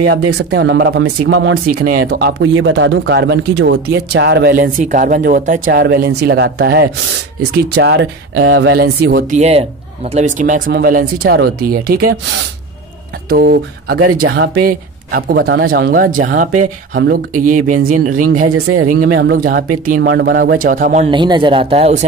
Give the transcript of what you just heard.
आप देख सकते हैं। और नंबर ऑफ हमें सिग्मा बॉन्ड सीखने हैं, तो आपको ये बता दूं कार्बन की जो होती है 4 वैलेंसी, कार्बन जो होता है 4 वैलेंसी लगाता है, इसकी 4 वैलेंसी होती है, मतलब इसकी मैक्सिमम वैलेंसी 4 होती है, ठीक है। तो अगर जहाँ पे आपको बताना चाहूँगा, जहाँ पे हम लोग ये बेंजीन रिंग है, जैसे रिंग में हम लोग जहाँ पे 3 बॉन्ड बना हुआ है, चौथा बॉन्ड नहीं नजर आता है, उसे।